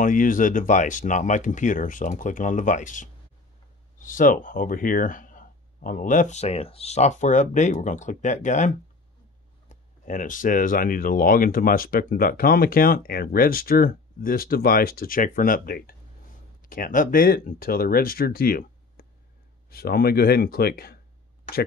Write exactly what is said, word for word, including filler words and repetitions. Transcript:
To use a device, not my computer, so I'm clicking on device. So over here on the left, say a software update. We're gonna click that guy, and it says I need to log into my Spektrum dot com account and register this device to check for an update. Can't update it until they're registered to you. So I'm gonna go ahead and click check.